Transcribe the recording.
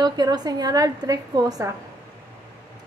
Quiero señalar tres cosas.